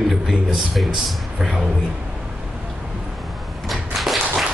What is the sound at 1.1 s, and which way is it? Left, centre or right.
Speech, centre.